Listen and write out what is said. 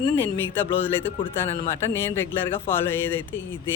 నేను మిగతా బ్లౌజులు అయితే కుడతానమాట. నేను రెగ్యులర్గా ఫాలో అయ్యేదైతే ఇదే.